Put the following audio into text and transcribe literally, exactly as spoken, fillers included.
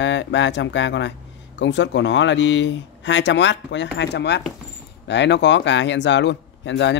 ba trăm k con này. Công suất của nó là đi hai trăm oát các nhá, hai trăm oát. Đấy, nó có cả hẹn giờ luôn, hẹn giờ.